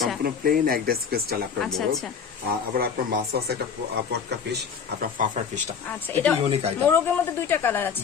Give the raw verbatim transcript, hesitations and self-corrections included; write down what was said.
সম্পূর্ণ প্লেন এক desk crystal আপনার মোরগ। আচ্ছা, আচ্ছা। আ- আবার আপনার মাছ আছে একটা প- আ, পটকা ফিশ, আপনার ফাফার ফিশটা। আচ্ছা, এটা ইউনিক আইটেম। মোরগের মধ্যে দুইটা কালার আছে।